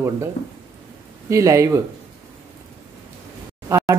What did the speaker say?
കൊണ്ട് ഈ ലൈവ്.